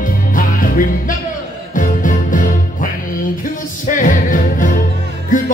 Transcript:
I remember when you said goodbye.